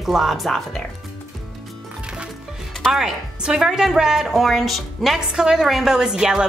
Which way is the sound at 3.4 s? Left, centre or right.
Centre.